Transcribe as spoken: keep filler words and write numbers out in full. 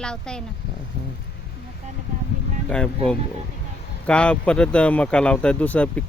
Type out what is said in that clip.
लावताय ना. काय ब- का परत मका लावताय? दुसरं पीक?